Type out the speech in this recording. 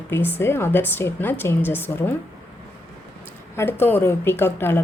Rupees. Other ஸ்டேட்னால் changes வரும். அடுத்து ஒரு பீகாக் டாலர்.